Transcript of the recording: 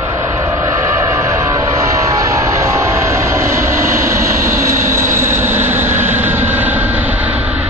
(no speech)